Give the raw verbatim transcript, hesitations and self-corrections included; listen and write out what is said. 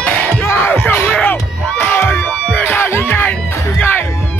Go, go, Will! Go, you got it, you got it, you got it.